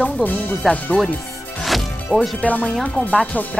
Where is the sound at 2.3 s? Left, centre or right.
Left.